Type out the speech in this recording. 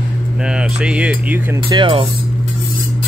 Now, see, you can tell.